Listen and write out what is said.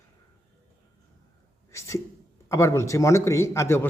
আবার বলছি, মনে করি আদি অবস্থা।